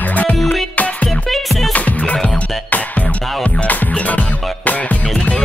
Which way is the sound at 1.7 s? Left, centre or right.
Left.